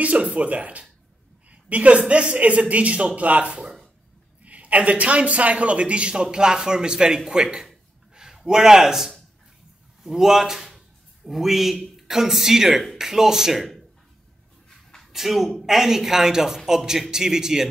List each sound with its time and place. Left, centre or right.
0.0 s a man's voice: right; by 7.2 s centre
7.5 s a sound: centre
10.0 s speech: centre
15.1 s speech: centre